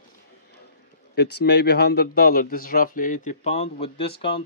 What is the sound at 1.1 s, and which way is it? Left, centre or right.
Speech, left.